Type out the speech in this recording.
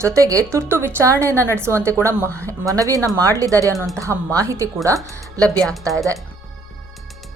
ಜೊತೆಗೆ ತುರ್ತು ವಿಚಾರಣೆಯನ್ನು ನಡೆಸುವಂತೆ ಕೂಡ ಮನವಿಯನ್ನು ಮಾಡಲಿದ್ದಾರೆ ಅನ್ನುವಂತಹ ಮಾಹಿತಿ ಕೂಡ ಲಭ್ಯ ಆಗ್ತಾ ಇದೆ.